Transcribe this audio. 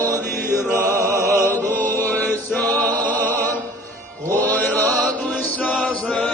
Радуйся, ой, радуйся.